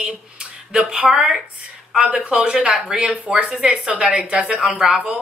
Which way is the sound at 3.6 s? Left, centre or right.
Centre.